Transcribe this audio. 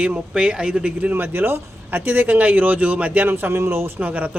35 డిగ్రీల మధ్యలో అత్యధికంగా ఈరోజు మధ్యాహ్నం సమయంలో ఉష్ణోగ్రతలు.